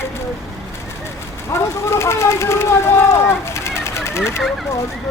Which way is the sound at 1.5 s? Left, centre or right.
Left.